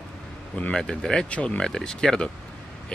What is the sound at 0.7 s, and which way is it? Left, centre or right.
Speech, centre.